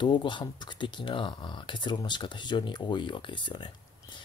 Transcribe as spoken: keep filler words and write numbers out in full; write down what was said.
同語反復的な結論の仕方非常に多いわけですよね。